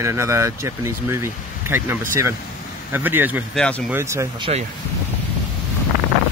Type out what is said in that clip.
And another Japanese movie, Cape Number 7. A video's worth 1,000 words, so I'll show you.